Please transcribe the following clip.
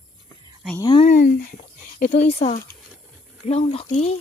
Ayan. Itong isa. Wala, ang laki.